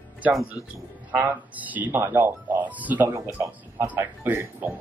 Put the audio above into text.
这样子煮，它起码要4到6个小时，它才会融。